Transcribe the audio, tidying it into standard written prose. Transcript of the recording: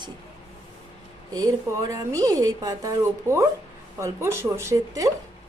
এরপর আমি এই পাতার ওপর অল্প সর্ষের তেল।